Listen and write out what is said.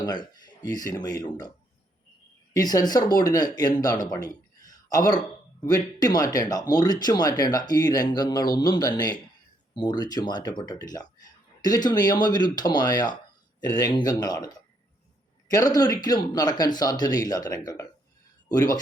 ഈ സിനിമയിലുണ്ട്. ഈ സെൻസർ ബോർഡിന് എന്താണ് പണി? അവർ വെട്ടിമാറ്റേണ്ട, മുറിച്ചു മാറ്റേണ്ട ഈ രംഗങ്ങളൊന്നും തന്നെ മുറിച്ചു മാറ്റപ്പെട്ടിട്ടില്ല. തികച്ചും നിയമവിരുദ്ധമായ രംഗങ്ങളാണിത്. കേരളത്തിലൊരിക്കലും നടക്കാൻ സാധ്യതയില്ലാത്ത രംഗങ്ങൾ. ഒരു.